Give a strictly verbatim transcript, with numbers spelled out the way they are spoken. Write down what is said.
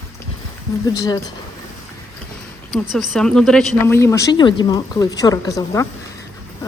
В бюджет. Оце все. Ну, до речі, на моїй машині, от Діма, коли вчора казав, да?